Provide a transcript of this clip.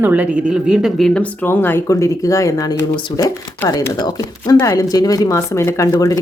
എന്നുള്ള രീതിയിൽ വീണ്ടും വീണ്ടും സ്ട്രോങ് ആയിക്കൊണ്ടിരിക്കുക എന്നാണ് യൂണിവേഴ്സ് ഇവിടെ പറയുന്നത്. ഓക്കെ, എന്തായാലും ജനുവരി മാസം എന്നെ കണ്ടുകൊണ്ടിരിക്കുന്ന